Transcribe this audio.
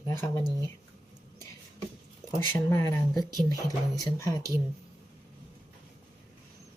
นะคะวันนี้ เพราะฉันมานางก็กินเห็ดเลย ฉันพากิน